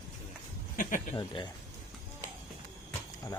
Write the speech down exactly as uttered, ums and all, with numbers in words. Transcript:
ဟုတ်တယ်။